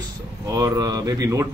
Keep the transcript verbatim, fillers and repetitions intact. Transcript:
Or maybe note.